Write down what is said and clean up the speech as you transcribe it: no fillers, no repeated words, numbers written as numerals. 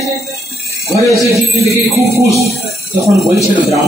ঘরে এসে গিন্নি দেখে খুব খুশ। তখন বলছেন ব্রাহ্মণ।